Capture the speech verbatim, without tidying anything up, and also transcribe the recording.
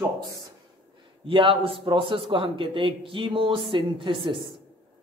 या उस प्रोसेस को हम कहते हैं कीमोसिंथेसिस।